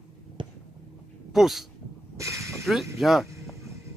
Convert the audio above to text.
Pousse. Appuie, bien.